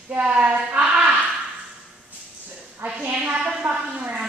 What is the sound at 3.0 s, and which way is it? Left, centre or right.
A woman's voice, right.